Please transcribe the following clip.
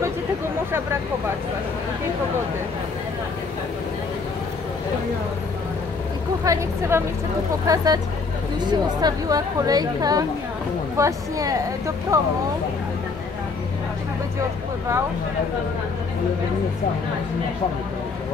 Będzie tego morza brakować właśnie, tej pogody. I kochani, chcę Wam jeszcze tu pokazać, już się ustawiła kolejka właśnie do promu, który będzie odpływał.